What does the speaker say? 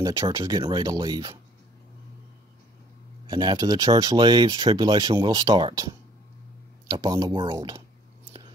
The church is getting ready to leave. And after the church leaves, tribulation will start upon the world.